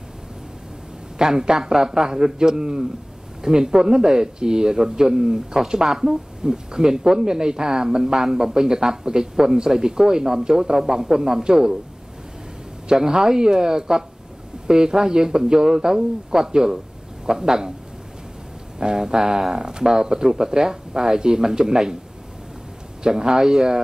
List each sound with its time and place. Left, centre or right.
1.1 s a man's voice: right
12.8 s speech: right
18.8 s speech: right
23.0 s speech: right